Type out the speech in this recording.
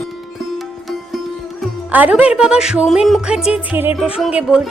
আরবের বাবা সৌমেন মুখার্জি ছেলের প্রসঙ্গে বলতে